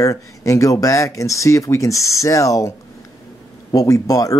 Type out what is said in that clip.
And go back and see if we can sell what we bought.